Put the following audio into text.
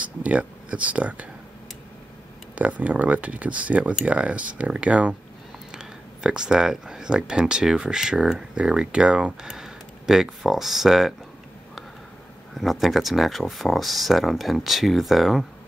Yep, it's stuck. Definitely overlifted. You can see it with the eyes. There we go. Fix that. It's like pin 2 for sure. There we go. Big false set. I don't think that's an actual false set on pin 2 though.